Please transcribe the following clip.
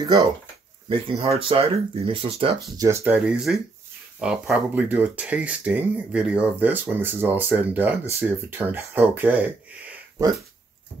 You go. Making hard cider, the initial steps, just that easy. I'll probably do a tasting video of this when this is all said and done to see if it turned out okay. But